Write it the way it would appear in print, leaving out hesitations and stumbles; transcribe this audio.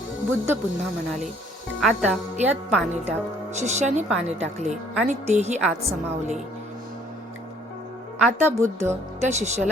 बुद्ध पुन्हा म्हणाले, आता यात पाणी टाक. शिष्याने पाणी टाकले आणि तेही आत समावले. आता बुद्ध त्या शिष्याला.